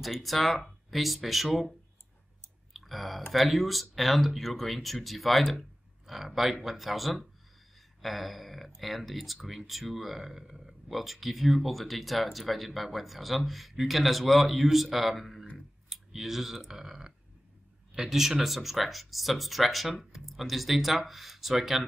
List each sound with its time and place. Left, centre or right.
0.0 s speech: centre
2.7 s speech: centre
15.5 s clicking: centre
17.9 s speech: centre